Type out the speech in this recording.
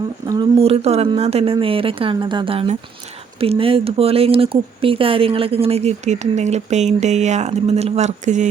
നമ്മൾ മുറി തുറന്നാൽ തന്നെ നേരെ കാണുന്നത് അതാണ്. പിന്നെ ഇതുപോലെ ഇങ്ങനെ കുപ്പി കാര്യങ്ങളൊക്കെ ഇങ്ങനെ കിട്ടിയിട്ടുണ്ടെങ്കിൽ പെയിൻറ്റ് ചെയ്യുക, അതിന്മേൽ വർക്ക് ചെയ്യുക.